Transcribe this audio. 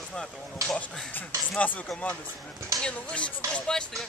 Знаєте, воно важко з назви команди судити. Ні, ну ви ж бачите, як.